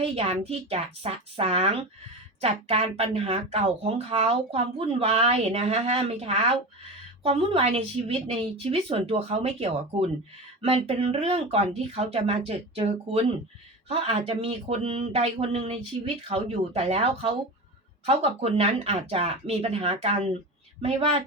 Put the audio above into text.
ยายามที่จะสะสาง จัดการปัญหาเก่าของเขาความวุ่นวายนะคะห้าไม้เท้า ความวุ่นวายในชีวิตส่วนตัวเขาไม่เกี่ยวกับคุณ มันเป็นเรื่องก่อนที่เขาจะมาเจอคุณ เขาอาจจะมีคนใดคนหนึ่งในชีวิตเขาอยู่แต่แล้วเขากับคนนั้นอาจจะมีปัญหากัน ไม่ว่า